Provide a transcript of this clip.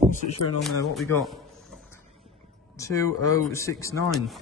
What's it showing on there? What we got? 2069.